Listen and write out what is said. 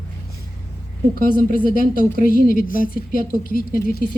Указом Президента України від 25 квітня.